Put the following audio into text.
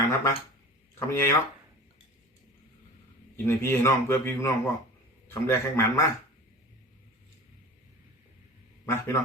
ครับมา คำยังไงเนาะ กินให้พี่ให้น้องเพื่อพี่น้องพ่อคำแรกแข่งหมันมา มาพี่น้อง